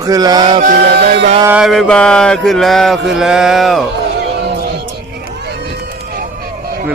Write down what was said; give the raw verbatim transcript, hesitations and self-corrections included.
ขึ้นแล้วขึ้นแล้ว bye bye bye bye ขึ้นแล้วขึ้นแล้ว